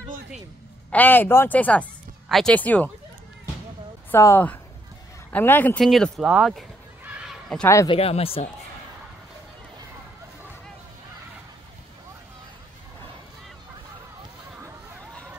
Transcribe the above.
Blue team. Hey, don't chase us. I chase you. So, I'm gonna continue the vlog and try to figure out myself.